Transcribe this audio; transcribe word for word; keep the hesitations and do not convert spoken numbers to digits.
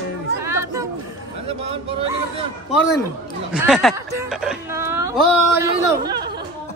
पर्दैन। ओ यही ल।